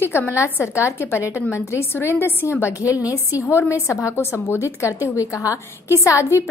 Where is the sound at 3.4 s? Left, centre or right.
Left.